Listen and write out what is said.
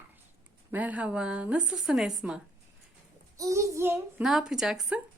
Merhaba, nasılsın Esma? İyiyim. Ne yapacaksın?